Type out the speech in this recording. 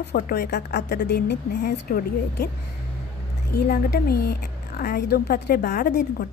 Photo එකක් අතට දෙන්නෙත් නැහැ ස්ටුඩියෝ එකෙන්. ඊළඟට මේ අයදුම් පත්‍රය බාර දෙනකොට.